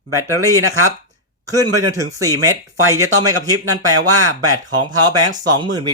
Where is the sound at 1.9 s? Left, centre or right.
Centre.